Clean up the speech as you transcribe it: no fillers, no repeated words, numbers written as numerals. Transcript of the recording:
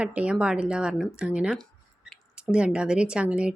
Cut ചെയ്യാൻ പാടില്ല പറഞ്ഞു. അങ്ങനെ ഇത് കണ്ടോ, അവർ ചങ്ങല.